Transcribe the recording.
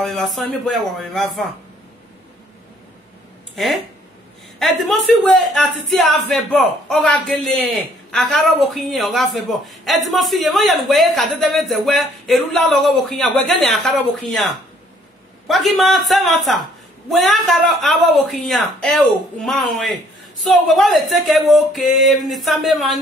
Wa mwẹ vbe asọn, emiẹn obọ ya wa mwẹ vbe avan. Eh? Eddie Murphy wẹ Atiti a vẹ ẹbọ, ọ gha gele rẹn, a kha rre ọvbokhan irẹn, ọ gha vẹ ẹbọ. Eddie Murphy, emwa ya ne uwẹ ye ka dẹdẹmwẹdẹ wẹ, erha u lalọ ọghe ọvbokhan iran, wẹ gele a kha rre ọvbokhan iran. Wa ghi ma ta ẹmwata, wẹ a kha rre avbe ọvbokhan iran, ẹo, u ma rẹn. So, wẹ wa vbe take ẹre okay, emwi ne I tama emwa